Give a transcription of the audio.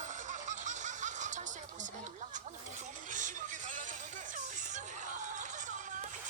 철수의 모습에 놀란 부모님들. 심하게 달라졌는데. 철수야.